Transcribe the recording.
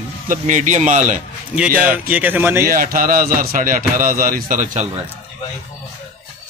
मतलब मीडियम माल है। ये कैसे माने? ये 18,000, 18,500 इस तरह चल रहा है।